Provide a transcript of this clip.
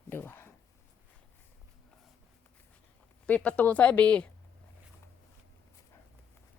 ดู ปิดประตูซะไอ้บี